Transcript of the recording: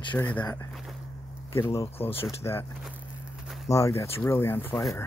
Show you that. Get a little closer to that log that's really on fire.